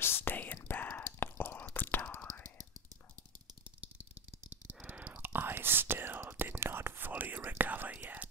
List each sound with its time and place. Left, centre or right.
0.0 s whispering: left
4.6 s whispering: right